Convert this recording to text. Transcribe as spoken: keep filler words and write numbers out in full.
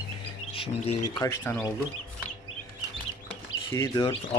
Şimdi kaç tane oldu? iki, dört,